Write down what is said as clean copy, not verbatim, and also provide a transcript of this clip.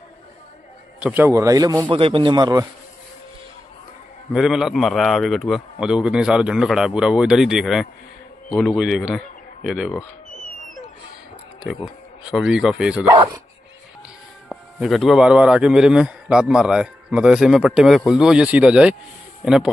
चुपचाप घुर रही है, मुंह पर कहीं पंजे मार रहा है, मेरे में लात मार रहा है आगे गटुआ। और देखो कितने सारे झुंड खड़ा है पूरा, वो इधर ही देख रहे हैं, गोलू को ही देख रहे हैं। ये देखो देखो सभी का फेस उधर। ये गटुआ बार बार आके मेरे में लात मार रहा है, मतलब ऐसे मैं पट्टे में से खोल दूँ और ये सीधा जाए इन्हें।